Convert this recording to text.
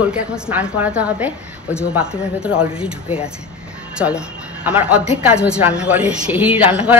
ওকে এখন স্নান করাতে হবে, ওই যে ও বাথরুমের ভেতরে অলরেডি ঢুকে গেছে। চলো, আমার অর্ধেক কাজ হয়েছে রান্নাঘরে, সেই রান্নাঘর।